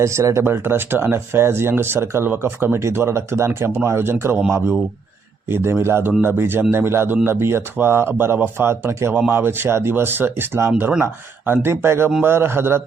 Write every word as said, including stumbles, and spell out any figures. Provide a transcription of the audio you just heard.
Charitable trust અને Faiz young circle વકફ committee દ્વારા રક્તદાન કેમ્પનું આયોજન કરવામાં આવ્યું. ઈદ મિલાદુન નબી, જેમને મિલાદુન નબી અથવા બરાવફાત પણ કહેવામાં આવે છે, આ દિવસ ઇસ્લામ ધર્મના અંતિમ પૈગંબર હજરત.